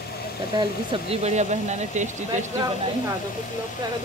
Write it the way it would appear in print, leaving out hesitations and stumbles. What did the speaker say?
कटहल की सब्ज़ी बढ़िया बहना ने टेस्टी टेस्टी बनाई। कुछ लोग।